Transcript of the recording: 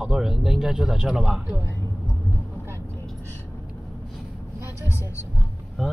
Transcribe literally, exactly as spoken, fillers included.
好多人，那应该就在这了吧？对，我感觉就是。你看这写什么？嗯。